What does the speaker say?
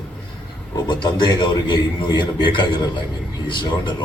ಒಬ್ಬ ತಂದೆಯಾಗಿ ಅವರಿಗೆ ಇನ್ನೂ ಏನು ಬೇಕಾಗಿರಲ್ಲ. I mean, he's earned.